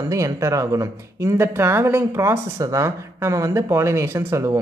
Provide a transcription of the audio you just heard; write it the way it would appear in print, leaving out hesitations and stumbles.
வந்து என்டர் ஆகணும். இந்த ட்ராவலிங் ப்ராசஸை தான் நம்ம வந்து பாலினேஷன் சொல்லுவோம்.